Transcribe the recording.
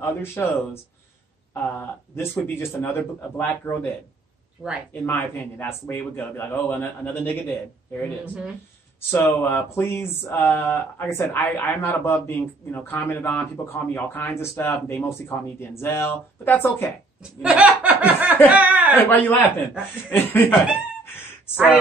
Other shows, this would be just another black girl dead. Right. In my opinion, that's the way it would go. It'd be like, oh, another nigga dead. There it is. So please, like I said, I'm not above being, you know, commented on. People call me all kinds of stuff. They mostly call me Denzel, but that's okay. You know? Why are you laughing? Anyway, so,